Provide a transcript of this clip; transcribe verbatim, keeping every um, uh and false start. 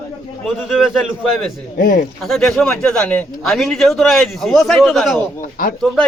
মধু বেছে লুফাই বেছে। হ্যাঁ। আচ্ছা, দেশের মানুষ জানে, আমি নিজেও তোরা দিছি। ও সাইডের কথা। আর তোমরা।